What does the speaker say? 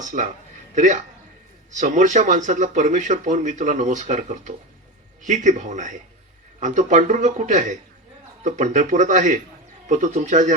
असला तरी समोरच्या माणसातला परमेश्वर पाहून मी तुला नमस्कार करतो, ही ती भावना आहे. आणि तो पांडुरंग कुठे आहे? तो पंढरपुरात आहे, पण तो तुमच्या.